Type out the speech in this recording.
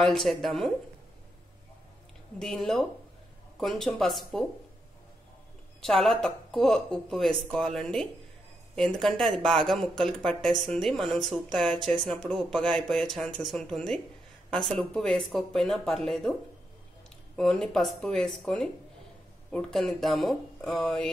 Boil చేద్దాము. దీనిలో కొంచెం పసుపు, చాలా తక్కువ ఉప్పు వేసుకోవాలండి, ఎందుకంటే అది బాగా ముక్కలకి పట్టేస్తుంది. మనం సూప్ తయారు చేసినప్పుడు ఉప్పగా అయిపోయే ఛాన్సెస్ ఉంటుంది. అసలు ఉప్పు వేసుకోకపోయినా పర్లేదు, ఓన్లీ పసుపు వేసుకొని ఉడకనిద్దాము.